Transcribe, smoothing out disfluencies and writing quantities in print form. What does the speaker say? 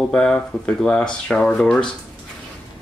Bath with the glass shower doors.